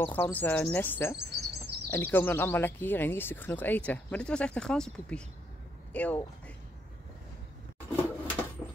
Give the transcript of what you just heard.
Ganzen nesten. En die komen dan allemaal lekker hierheen. Hier is natuurlijk genoeg eten. Maar dit was echt een ganzenpoepie. Eeuw.